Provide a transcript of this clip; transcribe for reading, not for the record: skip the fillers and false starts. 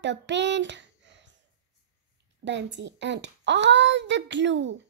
The paint, Benzie, and all the glue.